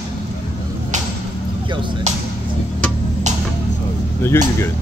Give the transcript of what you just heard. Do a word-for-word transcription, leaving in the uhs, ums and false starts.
No, you, you're good.